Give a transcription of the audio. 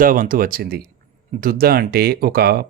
వంతు వచ్చింది. దుద్ద అంటే ఒక